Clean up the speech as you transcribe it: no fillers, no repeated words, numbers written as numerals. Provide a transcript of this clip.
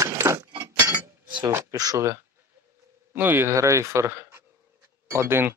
Все, пішов я. Ну і грейфер один.